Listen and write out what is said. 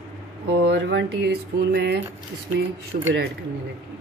और 1 टीस्पून मैं इसमें शुगर ऐड करने लगी।